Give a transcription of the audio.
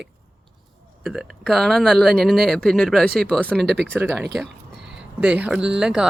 ഇത് കാണാൻ നല്ലതാണ്. ഞാൻ പിന്നെ ഒരു പ്രാവശ്യം ഈ പോസമിന്റെ പിക്ചർ കാണിക്കാം. ദേ അവിടെ എല്ലാം.